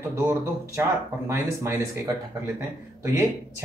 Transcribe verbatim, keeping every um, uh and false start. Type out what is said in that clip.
तो दो और दो चार और माइनस माइनस के इकट्ठा कर लेते हैं, तो ये।